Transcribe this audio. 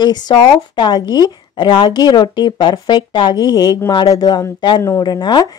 ಸಾಫ್ಟಾಗಿ ರಾಗಿ ರೊಟ್ಟಿ ಪರ್ಫೆಕ್ಟಾಗಿ ಹೇಗೆ ಮಾಡೋದು ಅಂತ ನೋಡೋಣ.